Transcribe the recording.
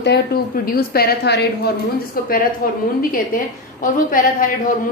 है to produce parathyroid hormone, जिसको parathormone भी कहते हैं, और वो पैराथायराइड हार्मोन।